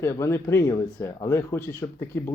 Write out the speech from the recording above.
Вони прийняли це, але хочуть, щоб такі були.